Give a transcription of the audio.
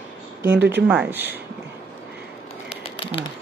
Lindo demais.